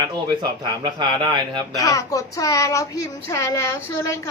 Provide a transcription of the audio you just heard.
โอไปสอบถามราคาได้นะครับนะ ค่ะกดแชร์แล้วพิมพ์แชร์แล้วชื่อเล่น